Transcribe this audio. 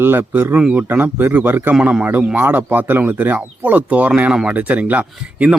நல்ல பெருங்கூட்டான பெரு வர்க்கமான மாடு. மாடை பார்த்தாலே உங்களுக்கு தெரியும், அவ்வளோ தோரணையான மாடு. சரிங்களா? இந்த